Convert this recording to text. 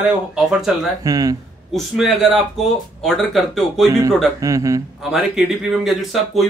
Offer चल रहा है, उसमें अगर आपको ऑर्डर करते हो कोई भी प्रोडक्ट हमारे KD premium gadget से आप कोई।